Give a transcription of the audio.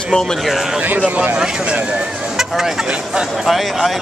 Moment here. We'll put it up on the internet. All right. I